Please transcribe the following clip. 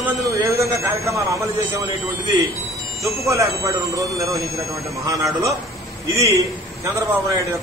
మంది నువ్వు ఏ విధంగా కార్యక్రమాలు అమలు చేసామనేటువంటిది చెప్పుకోలేకపోయాడు 2 రోజులు నిర్వహించినటువంటి మహానాడులో. ఇది చంద్రబాబు నాయుడు.